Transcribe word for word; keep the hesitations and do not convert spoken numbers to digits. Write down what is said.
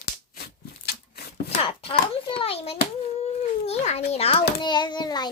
자, 다음 슬라임은 이 아니라 오늘의 슬라임.